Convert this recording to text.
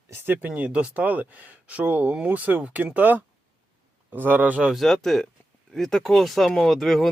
Степені достали, що мусив кінта зараз взяти від такого самого двигуна.